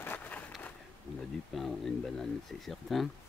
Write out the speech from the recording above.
On a du pain, on a une banane, c'est certain.